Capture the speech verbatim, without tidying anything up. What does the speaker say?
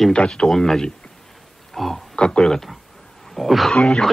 君たちと同じ。あ、かっこよかった。